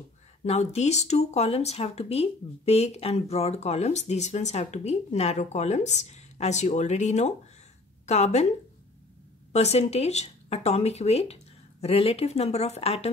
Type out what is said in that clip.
Now these two columns have to be big and broad columns. These ones have to be narrow columns, as you already know. Carbon percentage, atomic weight, relative number of atoms.